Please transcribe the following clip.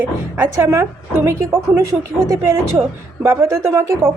আচ্ছা মা, তুমি কি কখনো সুখী হতে পেরেছো? বাবা তো তোমাকে কখনো।